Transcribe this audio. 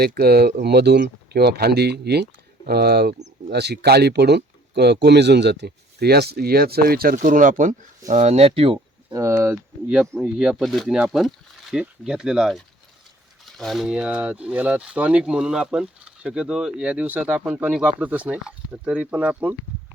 एक मधून किंवा फांदी ही अशी काळी पडून कोमेजून जाते. तर याचा विचार करून आपण नॅटिओ या या पद्धतीने आपण हे घेतलेलं आहे. आणि याला टॉनिक म्हणून आपण शक्यतो या दिवसात आपण टॉनिक वापरतच नाही, तर तरी पण आपण.